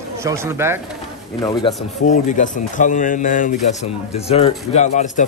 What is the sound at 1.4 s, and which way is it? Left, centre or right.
A man's voice, centre.